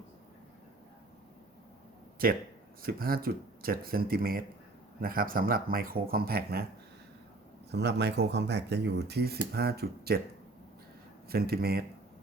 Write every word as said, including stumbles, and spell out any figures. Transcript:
เจ็ด สิบห้าจุดเจ็ดเซนติเมตรนะครับสำหรับ Micro Compact นะ สำหรับ Micro Compact จะอยู่ที่ สิบห้าจุดเจ็ด เซนติเมตร